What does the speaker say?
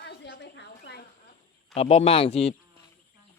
ถ้าบ่ม้างสิ